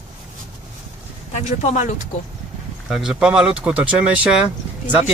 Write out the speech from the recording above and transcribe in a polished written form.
Także pomalutku. Także pomalutku toczymy się. Za